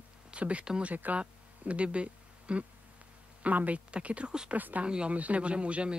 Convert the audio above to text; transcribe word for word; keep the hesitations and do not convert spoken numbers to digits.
Co bych tomu řekla, kdyby... Mám být taky trochu sprostá? Já myslím, že můžeme.